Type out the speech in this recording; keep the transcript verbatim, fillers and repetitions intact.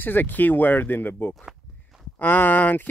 This is a key word in the book. And